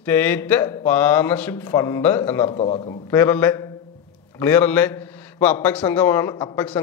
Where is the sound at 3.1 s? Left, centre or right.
Centre.